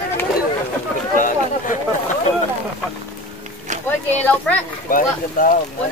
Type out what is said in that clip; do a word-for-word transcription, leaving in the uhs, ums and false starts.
Oy, kinilaw pre. Bayad sa tao.